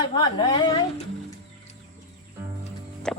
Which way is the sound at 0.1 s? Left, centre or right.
Centre.